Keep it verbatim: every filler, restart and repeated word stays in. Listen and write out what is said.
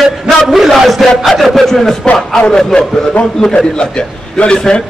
Now realize that I just put you in the spot out of love, brother. Don't look at it like that. You understand?